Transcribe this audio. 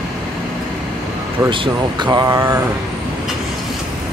Personal car.